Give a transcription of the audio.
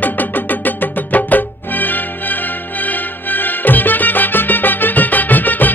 (no speech)